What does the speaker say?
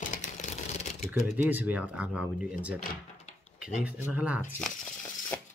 We kunnen deze wereld aan waar we nu in zitten. Kreeft in een relatie.